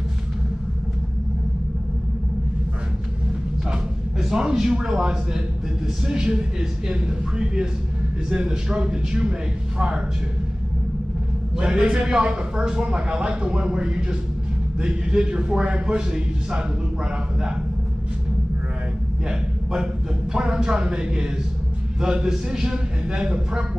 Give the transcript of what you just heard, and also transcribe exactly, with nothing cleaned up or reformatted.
Alright. So as long as you realize that the decision is in the previous, is in the stroke that you make prior to. So it could be off the first one, like I like the one where you just, that you did your forehand push and you decided to loop right off of that. Right. Yeah, but the point I'm trying to make is the decision and then the prep.